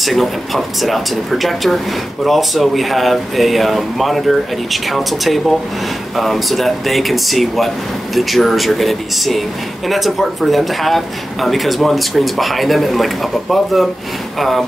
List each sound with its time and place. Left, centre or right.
0.0 s speech: centre